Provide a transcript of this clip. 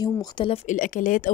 مختلف الأكلات.